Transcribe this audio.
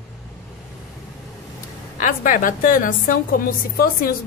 As barbatanas são como se fossem os